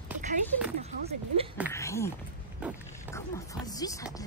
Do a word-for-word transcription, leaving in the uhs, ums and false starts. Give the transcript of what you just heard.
Kann ich den mit nach Hause nehmen? Nein. Guck mal, voll süß hat.